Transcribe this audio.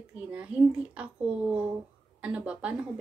Tina, hindi ako, ano ba, paano ko ba